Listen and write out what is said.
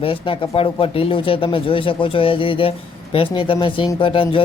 ભેંસના કપાળ ઉપર ઢીલું છે, તમે જોઈ શકો છો. એ જ રીતે ભેંસની તમે સિંગ પેટર્ન જોઈ.